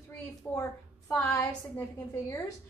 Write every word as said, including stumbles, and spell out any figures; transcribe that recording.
Three, four, five significant figures.